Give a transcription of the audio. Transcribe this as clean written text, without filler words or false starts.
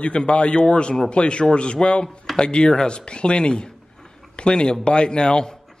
You can buy yours and replace yours as well. That gear has plenty, plenty of bite now.